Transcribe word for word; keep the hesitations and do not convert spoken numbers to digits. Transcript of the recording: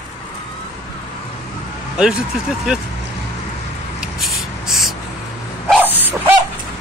Hayır, yırt, yırt, yırt, yırt.